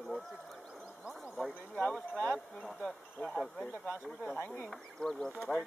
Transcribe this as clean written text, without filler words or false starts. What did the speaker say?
No, but when you have a strap, when the transmitter is hanging, Right.